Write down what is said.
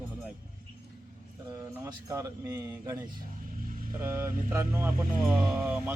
तोंडातून ऐकू. तर नमस्कार, मी गणेश. तर मित्रांनो, आपण.